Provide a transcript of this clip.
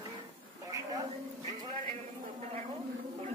10টা রেগুলার এরকম করতে থাকো।